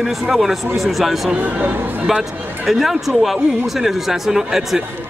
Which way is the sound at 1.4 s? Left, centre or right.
Right.